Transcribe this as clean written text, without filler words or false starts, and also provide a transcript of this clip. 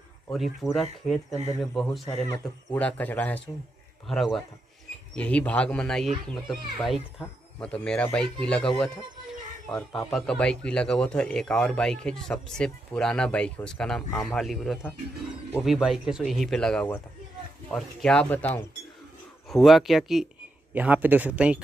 और ये पूरा खेत के अंदर में बहुत सारे मतलब कूड़ा कचरा है सो भरा हुआ था। यही भाग मनाइए कि मतलब बाइक था, मतलब मेरा बाइक भी लगा हुआ था और पापा का बाइक भी लगा हुआ था। एक और बाइक है जो सबसे पुराना बाइक है, उसका नाम आम्भा लिबरो था, वो भी बाइक है सो यहीं पे लगा हुआ था। और क्या बताऊं, हुआ क्या कि यहाँ पे देख सकते हैं।